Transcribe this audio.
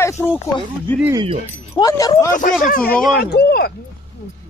Руку. Бери ее. Он мне руку Она держится за я не Ваню. Могу.